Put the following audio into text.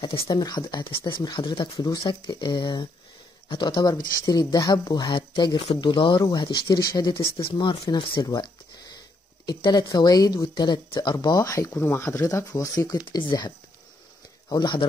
هتستثمر حضرتك فلوسك، هتعتبر بتشتري الذهب وهتتاجر في الدولار وهتشتري شهادة استثمار في نفس الوقت. التلات فوائد والتلات أرباح هيكونوا مع حضرتك في وثيقة الذهب. هقول لحضرتك.